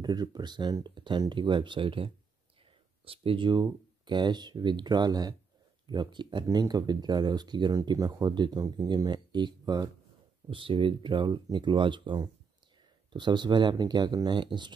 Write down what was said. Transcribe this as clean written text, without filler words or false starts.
100% authentic website है। उस पर जो कैश विड्रॉल है, जो आपकी अर्निंग का विड्रॉल है, उसकी गारंटी मैं खुद देता हूँ, क्योंकि मैं एक बार उससे विड्रॉल निकलवा चुका हूँ। तो सबसे पहले आपने क्या करना है,